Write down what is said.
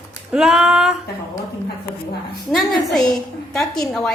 รอ แต่เขาก็ว่ากินผักสดดีกว่า นั่นน่ะสิ ก็กินเอาไว้